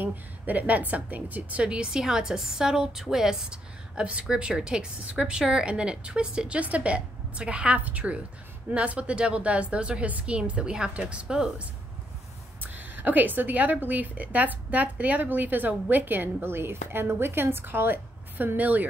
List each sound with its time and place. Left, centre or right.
0.0 s a woman's voice: right; by 11.5 s centre
12.6 s a woman's voice: right